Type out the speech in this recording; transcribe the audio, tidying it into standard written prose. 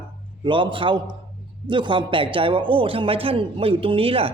ล้อมเขา ด้วยความแปลกใจว่า โอ้ทำไมท่านมาอยู่ตรงนี้ล่ะ